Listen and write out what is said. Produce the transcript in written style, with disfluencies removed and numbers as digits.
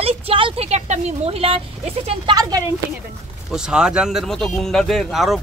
চাল থেকে একটা মহিলা এসেছেন, তার গ্যারেন্টি নেবেন। ও শাহজাহানদের মতো গুন্ডাদের আরো।